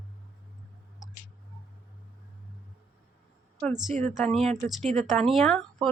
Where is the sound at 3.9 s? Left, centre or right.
Right.